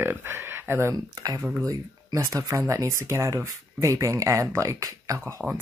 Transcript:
And then I have a really messed up friend that needs to get out of vaping and like alcohol and